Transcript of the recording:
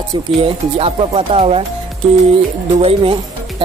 चुकी है। जी आपको पता होगा कि दुबई में।